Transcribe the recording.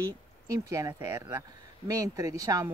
In piena terra, mentre diciamo